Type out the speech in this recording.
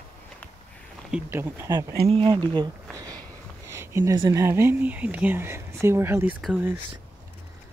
You don't have any idea. He doesn't have any idea. See where Jalisco is.